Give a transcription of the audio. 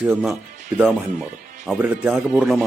തന്ന പിതാമഹന്മാർ, അവരുടെ ത്യാഗപൂർണമായ.